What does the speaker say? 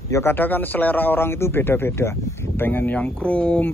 Ya kadang kan selera orang itu beda-beda. Pengen yang chrome,